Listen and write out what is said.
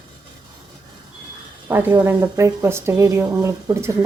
பாட்டியோட இந்த breakfast video உங்களுக்கு பிடிச்சிருந்தா.